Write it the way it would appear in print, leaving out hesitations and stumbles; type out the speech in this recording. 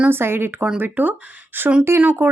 Side ಇಟ್ಕೊಂಡ್ಬಿಟ್ಟು ಶುಂಠಿನೂ ಕೂಡ.